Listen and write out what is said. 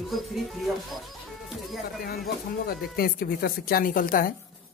बिल्कुल free, free of cost. चलिए करते हैं अनबॉक्स हम लोग और देखते हैं इसके भीतर से क्या निकलता है।